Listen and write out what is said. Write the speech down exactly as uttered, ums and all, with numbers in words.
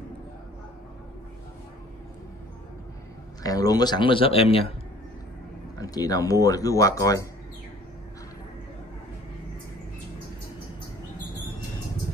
Hàng luôn có sẵn bên shop em nha. Anh chị nào mua thì cứ qua coi.